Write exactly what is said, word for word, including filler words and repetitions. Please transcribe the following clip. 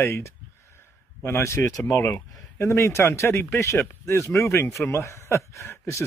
When I see her tomorrow. In the meantime, Teddy Bishop is moving from... This is